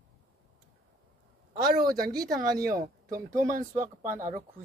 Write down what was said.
Aro janggi tanganio tom·toman suakgipan aro.